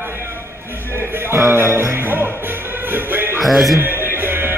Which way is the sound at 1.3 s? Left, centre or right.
Right.